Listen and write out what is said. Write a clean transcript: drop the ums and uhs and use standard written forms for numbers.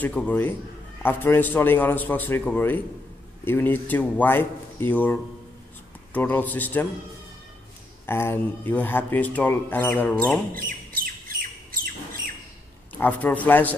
Recovery. After installing OrangeFox Recovery, you need to wipe your total system and you have to install another ROM. After flash